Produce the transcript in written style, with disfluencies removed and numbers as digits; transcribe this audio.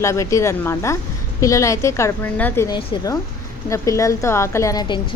పెట్టిర్రు అనమాట. పిల్లలు అయితే కడుపు నిండా తినేసిర్రు. ఇంకా పిల్లలతో ఆకలి అనే టెన్షన్.